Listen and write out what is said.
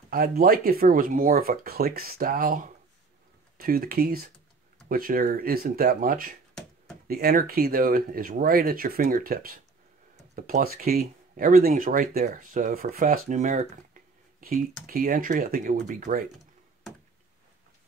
I'd like if there was more of a click style to the keys, which there isn't that much. The enter key, though, is right at your fingertips. The plus key, everything's right there. So for fast numeric key entry, I think it would be great.